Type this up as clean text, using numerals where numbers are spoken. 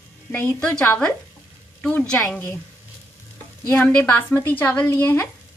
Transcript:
नहीं तो चावल टूट जाएंगे। ये हमने बासमती चावल लिए हैं।